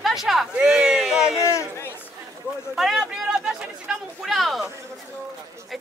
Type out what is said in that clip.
¿Batalla? Sí. Para la primera batalla necesitamos un jurado.